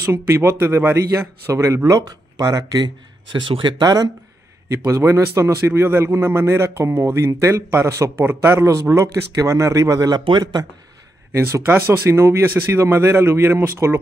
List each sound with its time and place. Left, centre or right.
0.0 s a man's voice: right
3.3 s speech: right
4.6 s a man's voice: right
11.6 s a man's voice: right